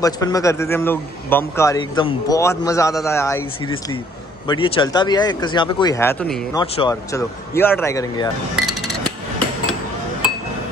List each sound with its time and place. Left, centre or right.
0.0 s a man's voice: centre
6.5 s a man's voice: centre